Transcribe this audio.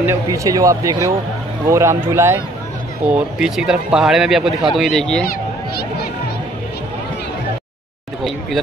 पीछे जो आप देख रहे हो वो राम झूला है और पीछे की तरफ पहाड़ में भी आपको दिखाता हूँ, ये देखिए, देखो इधर।